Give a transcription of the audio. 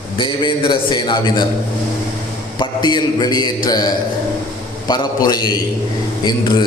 தேவேந்திர சேனாவினர் பட்டியல் வெளியேற்ற பரப்புரையை இன்று.